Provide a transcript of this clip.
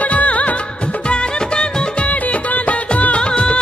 ڈر تینوں کیہڑی گل دا؟